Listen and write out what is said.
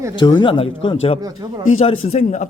전혀 안 나겠죠. 그건 제가 이 자리 선생님 앞.